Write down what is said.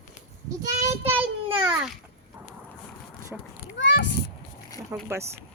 এটা এটাই না। বাস। হোক বাস।